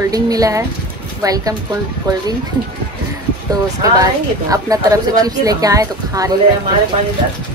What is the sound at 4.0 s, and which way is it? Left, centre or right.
Speech, centre.